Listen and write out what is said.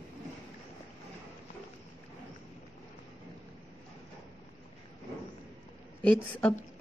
It's a